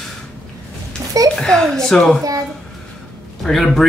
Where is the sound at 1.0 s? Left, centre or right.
Right.